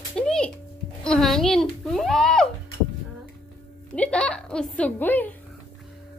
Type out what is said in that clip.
Hindi. Mahangin. Woo! Dita, usugoy.